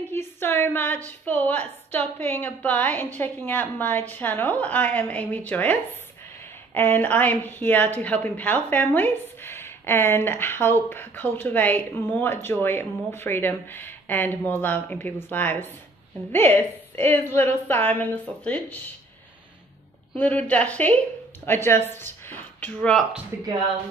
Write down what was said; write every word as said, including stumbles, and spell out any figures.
Thank you so much for stopping by and checking out my channel. I am Amy Joyous, and I am here to help empower families and help cultivate more joy, more freedom, and more love in people's lives. And this is little Simon the sausage, little Dashy. I just dropped the girls.